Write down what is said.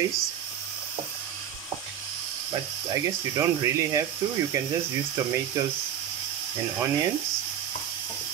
But I guess you don't really have to. You can just use tomatoes and onions.